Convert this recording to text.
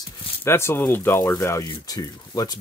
That's a little dollar value too. Let's